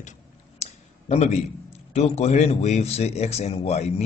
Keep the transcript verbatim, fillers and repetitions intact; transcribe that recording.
Number B, two coherent waves X and Y.